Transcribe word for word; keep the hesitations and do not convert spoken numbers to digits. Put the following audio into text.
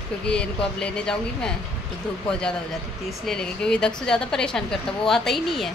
क्योंकि इनको अब लेने जाऊंगी मैं तो धूप बहुत ज़्यादा हो जाती थी, इसलिए लेके, क्योंकि दक्ष ज़्यादा परेशान करता, वो आता ही नहीं है।